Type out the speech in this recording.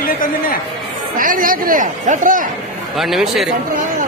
ಒಂದ್ ನಿಮಿಷ ರೀ.